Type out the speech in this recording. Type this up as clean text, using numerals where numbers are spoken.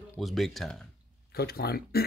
was big time. Coach Klein,